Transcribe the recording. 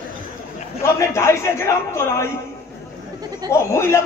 तो हमने 250 ग्राम तुराई। और मुई।